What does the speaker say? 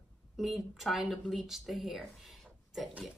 Me trying to bleach the hair. That, yeah.